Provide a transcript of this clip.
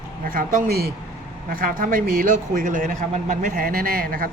นะครับ ต้องมี นะครับ ถ้าไม่มีเลิกคุยกันเลยนะครับ มันไม่แท้แน่ๆนะครับ